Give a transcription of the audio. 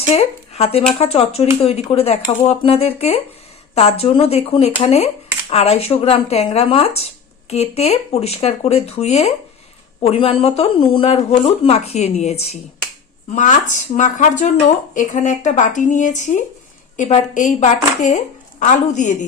হাতে মাখা চচ্চড়ি তৈরি করে দেখাবো আপনাদেরকে। তার জন্য দেখুন এখানে 250 গ্রাম ট্যাংরা মাছ কেটে পরিষ্কার করে ধুয়ে পরিমাণ মতো নুন আর হলুদ মাখিয়ে নিয়েছি। মাছ মাখার জন্য এখানে একটা বাটি নিয়েছি। এবার এই বাটিতে আলু দিয়ে দিচ্ছি।